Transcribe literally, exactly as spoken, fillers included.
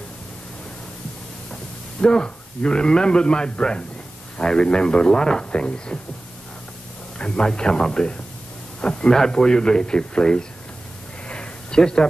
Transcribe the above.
No, you remembered my brandy. I remember a lot of things. And my camembert. May I pour you a drink? If you please. Just up.